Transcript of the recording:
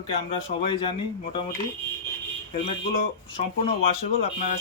আমরা সবাই জানি মোটামুটি। হেলমেটগুলো সম্পূর্ণ ওয়াশেবল, আপনারা।